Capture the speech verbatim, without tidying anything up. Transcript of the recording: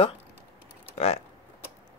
Ouais.